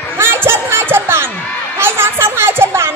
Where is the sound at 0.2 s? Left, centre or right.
Right.